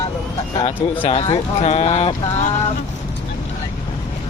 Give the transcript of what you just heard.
สาธุสาธุครับ ครับ